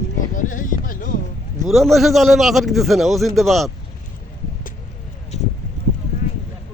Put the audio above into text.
বুড়া মাসে জালে মাছ আটকেছে না, ও চিনতে বাদ।